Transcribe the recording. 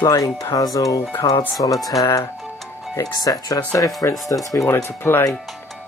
Sliding puzzle, card solitaire, etc. So for instance, we wanted to play